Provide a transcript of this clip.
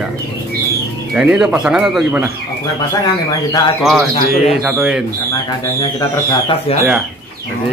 Ya. Yang ini udah pasangan atau gimana? Oh, bukan pasangan, memang kita aja Oh, disatuin. Karena kandangnya kita terbatas ya. Ya. Jadi